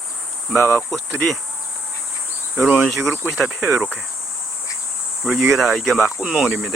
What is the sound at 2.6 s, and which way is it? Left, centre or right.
Cricket, right.